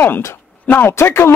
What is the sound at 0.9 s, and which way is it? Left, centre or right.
Speech, left.